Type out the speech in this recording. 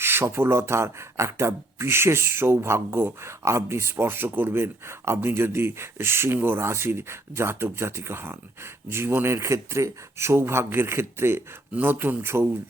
সফলতার একটা বিশেষ সৌভাগ্য আপনি স্পর্শ করবেন আপনি যদি সিংহ রাশির জাতক জাতিকা হন। জীবনের ক্ষেত্রে, সৌভাগ্যের ক্ষেত্রে নতুন।